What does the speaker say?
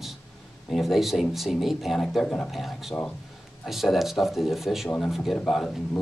I mean, if they see me panic, they're going to panic. So I said that stuff to the official and then forget about it and move.